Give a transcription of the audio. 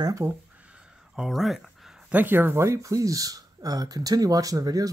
Trample. All right. Thank you, everybody. Please continue watching the videos.